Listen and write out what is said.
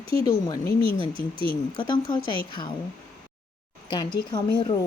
ที่ดูเหมือนไม่มีเงินจริงๆ ก็ต้องเข้าใจเขา การที่เขาไม่รู้